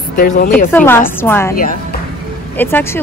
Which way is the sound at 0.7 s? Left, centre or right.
Centre.